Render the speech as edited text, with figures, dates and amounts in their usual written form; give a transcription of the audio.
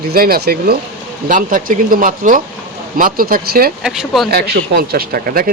Design আছে এগুলো, দাম থাকছে কিন্তু মাত্র মাত্র থাকছে 150। 150 টাকা। দেখেন।